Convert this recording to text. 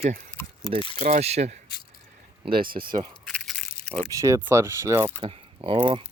Десь краще, десь ось. Вообще царь шляпка. О.